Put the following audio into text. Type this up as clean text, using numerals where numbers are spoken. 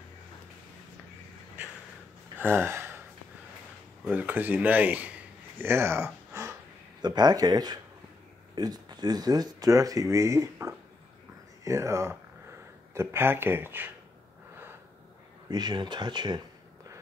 Huh. What a crazy night. Yeah. The package? Is this DirecTV? Yeah. The package. We shouldn't touch it.